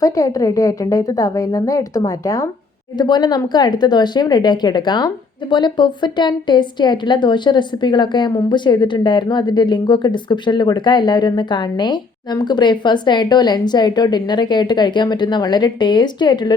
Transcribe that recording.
ആയിട്ട് റെഡി ആയിട്ടുണ്ട്. ഇത് തവയിൽ നിന്ന് എടുത്തു മാറ്റാം. ഇതുപോലെ നമുക്ക് അടുത്ത ദോശയും റെഡിയാക്കി എടുക്കാം. ഇതുപോലെ perfect and tasty ആയിട്ടുള്ള ദോശ റെസിപ്പികളൊക്കെ ഞാൻ മുമ്പ് ചെയ്തിട്ടുണ്ടായിരുന്നു. അതിന്റെ ലിങ്കൊക്കെ ഡിസ്ക്രിപ്ഷനിൽ കൊടുക്കാം, എല്ലാവരും ഒന്ന് കാണണേ. നമുക്ക് ബ്രേക്ക്ഫാസ്റ്റ് ആയിട്ടോ ലഞ്ചായിട്ടോ ഡിന്നറൊക്കെ ആയിട്ട് കഴിക്കാൻ പറ്റുന്ന വളരെ ടേസ്റ്റി ആയിട്ടുള്ള